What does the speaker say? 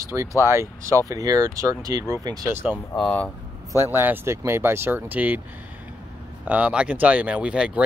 Three-ply self-adhered CertainTeed roofing system, Flintlastic made by CertainTeed. I can tell you, man, we've had